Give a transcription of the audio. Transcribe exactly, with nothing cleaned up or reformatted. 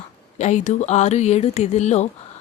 ఐదు, ఆరు, ఏడు తేదీల్లో.